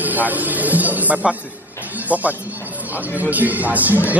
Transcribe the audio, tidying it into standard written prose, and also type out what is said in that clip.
Party. My party. What party? How to even do party?